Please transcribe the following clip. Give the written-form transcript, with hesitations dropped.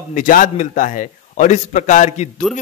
निजात मिलता है और इस प्रकार की।